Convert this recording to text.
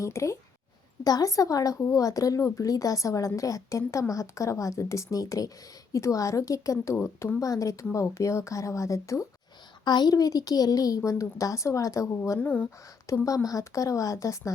ಸ್ನೇಹಿತರೆ, ದಾಸವಾಳ ಹೂವು, ಅದರಲ್ಲೂ ಬಿಳಿ ದಾಸವಾಳ ಅಂದರೆ ಅತ್ಯಂತ ಮಹತ್ಕರವಾದದ್ದು ಸ್ನೇಹಿತರೆ. ಇದು ಆರೋಗ್ಯಕ್ಕಂತೂ ತುಂಬ ಅಂದರೆ ತುಂಬ ಉಪಯೋಗಕರವಾದದ್ದು. ಆಯುರ್ವೇದಿಕೆಯಲ್ಲಿ ಈ ಒಂದು ದಾಸವಾಳದ ಹೂವನ್ನು ತುಂಬ ಮಹತ್ಕರವಾದ ಸ್ನಾನ.